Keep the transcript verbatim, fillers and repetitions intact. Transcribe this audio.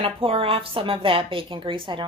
I'm gonna pour off some of that bacon grease. I don't